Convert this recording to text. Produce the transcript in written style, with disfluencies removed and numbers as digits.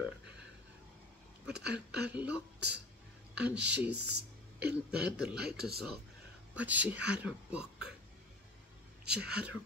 But I looked, and she's in bed, the light is off, but she had her book. She had her